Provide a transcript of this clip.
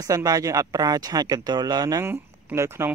សិនបើយើងអត់ប្រើ charge controller ហ្នឹងនៅក្នុង